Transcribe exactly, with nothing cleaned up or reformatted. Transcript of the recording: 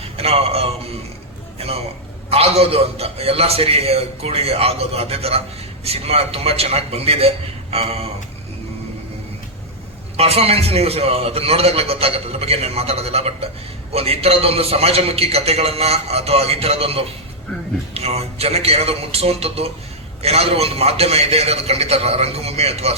ಏನೋ ಆಮ್, ಏನೋ ಆಗೋದು ಅಂತ ಎಲ್ಲ ಸೇರಿ ಕೂಡಿ ಆಗೋದು. ಅದೇ ತರ ಸಿನಿಮಾ ತುಂಬಾ ಚೆನ್ನಾಗಿ ಬಂದಿದೆ. ಪರ್ಫಾರ್ಮೆನ್ಸ್ ನೀವು ಸ- ಅದನ್ನ ನೋಡಿದಾಗಲೇ ಗೊತ್ತಾಗುತ್ತೆ. ಅದ್ರ ಬಗ್ಗೆ ನಾನು ಮಾತಾಡೋದಿಲ್ಲ. ಬಟ್ ಒಂದು ಈ ತರದೊಂದು ಸಮಾಜಮುಖಿ ಕತೆಗಳನ್ನ ಅಥವಾ ಈ ತರದೊಂದು ಆ, ಜನಕ್ಕೆ ಏನಾದ್ರು ಮುಟ್ಸುವಂಥದ್ದು ಏನಾದ್ರೂ ಒಂದು ಮಾಧ್ಯಮ ಇದೆ ಅಂದ್ರೆ ಅದು ಖಂಡಿತ ರ- ರಂಗಭೂಮಿ ಅಥವಾ.